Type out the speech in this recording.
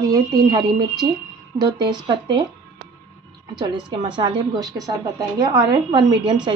ये 3 हरी मिर्ची, 2 तेज़ पत्ते। चलो इसके मसाले गोश्त के साथ बताएंगे। और 1 मीडियम साइज।